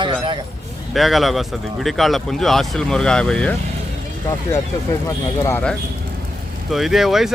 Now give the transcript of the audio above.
డేగలాగా వస్తుంది. విడికాళ్ళ పుంజు, ఆసిల్ మురుగా है भाई। काफ़ी अच्छे साइज में नज़र आ रहा है। तो ఇదే వయసు.